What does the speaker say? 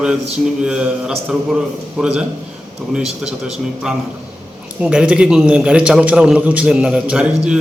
রাস্তার উপর পড়ে যায়, তখন এই সাথে সাথে উনি প্রাণ হারান। গাড়িতে কি গাড়ির চালক ছাড়া অন্য কেউ ছিলেন না? গাড়ির যে